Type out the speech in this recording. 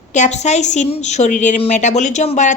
Capsaicin শরীরের metabolism বাড়াতে।